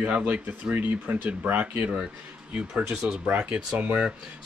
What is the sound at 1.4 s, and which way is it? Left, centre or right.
Speech, right.